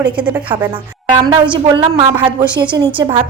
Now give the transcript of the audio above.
রেখে দেবে, খাবে না। আর আমরা ওই যে বললাম মা ভাত বসিয়েছে, নিচে ভাত।